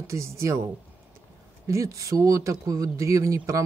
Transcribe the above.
Это сделал. Лицо такой вот древний.